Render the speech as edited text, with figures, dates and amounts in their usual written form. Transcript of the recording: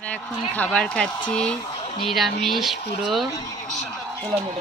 এখন খাবার খাচ্ছি, নিরামিষ পুরো।